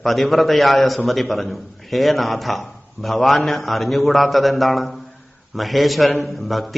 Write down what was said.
പതിവ്രതയായ സുമതി പറഞ്ഞു, ഹേ നാഥ, ഭവാന് അറിഞ്ഞുകൂടാത്തതെന്താണ്? മഹേശ്വരൻ ഭക്തി